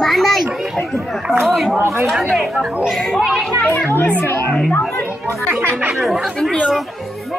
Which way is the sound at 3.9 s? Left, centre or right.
Left.